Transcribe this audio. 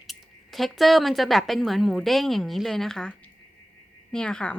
Texture มันจะแบบเป็นเหมือนหมูเด้งอย่างนี้เลยนะคะ เนี่ยค่ะ